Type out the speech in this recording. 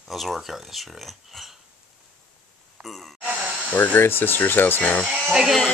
That was a workout yesterday. We're at Grace's sister's house now. Again.